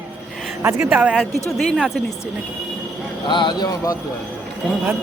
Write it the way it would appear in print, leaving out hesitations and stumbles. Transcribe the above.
আজকে কিছু দিন আছে নিশ্চয়ই নাকি? হ্যাঁ, আজ আমার বাদ দেওয়া। তোমার ভাত।